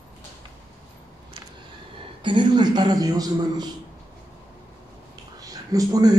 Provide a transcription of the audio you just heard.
Tener un altar a Dios, hermanos, nos pone